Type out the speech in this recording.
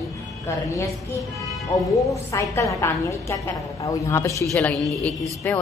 करनी है इसकी, और वो साइकिल हटानी है, क्या क्या रखा है। और यहाँ पे शीशे लगेंगे, एक इस पे।